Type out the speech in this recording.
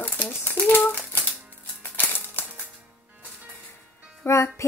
Open the seal. Rock,